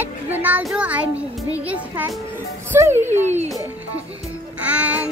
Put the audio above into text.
Ronaldo, I'm his biggest fan. See! And